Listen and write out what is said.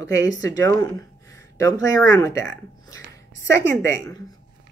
Okay, so don't play around with that. Second thing.